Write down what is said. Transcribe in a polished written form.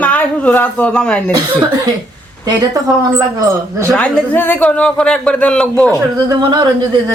নাই শ্বশুরা তো জামাই আইনে দিছে। তো এটা তো খবর লাগবো। আইনে দিছে যে কোনো করে একবার দেন লাগবো। শ্বশুর যদি মনে করেন যদি।